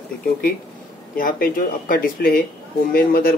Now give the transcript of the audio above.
क्योंकि यहाँ पे जो आपका डिस्प्ले है वो मेन मदर।